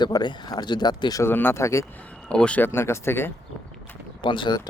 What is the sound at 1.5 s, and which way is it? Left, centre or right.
Speech, left.